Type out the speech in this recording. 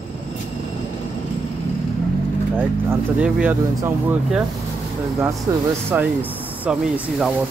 Right, and today we are doing some work here. So we're gonna service some ACs. I was